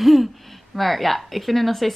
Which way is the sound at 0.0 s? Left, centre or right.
Centre.